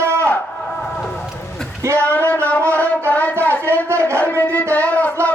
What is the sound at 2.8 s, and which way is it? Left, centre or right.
Music, left.